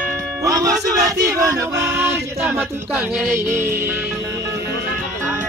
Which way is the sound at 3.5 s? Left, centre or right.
Right.